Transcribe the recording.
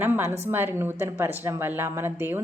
మనం మనసు మారి నూతన పరచడం వల్ల మన దేవుని.